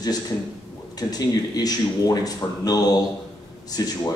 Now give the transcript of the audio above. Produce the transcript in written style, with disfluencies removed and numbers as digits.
Just continue to issue warnings for null situations.